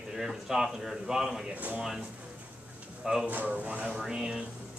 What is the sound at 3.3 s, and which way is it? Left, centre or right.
Speech, right.